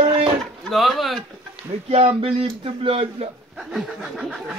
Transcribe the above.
No, man. Mi can't believe the blood.